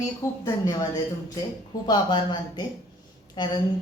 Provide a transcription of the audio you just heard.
मी खूप धन्यवाद आहे तुमचे, खूप आभार मानते, कारण.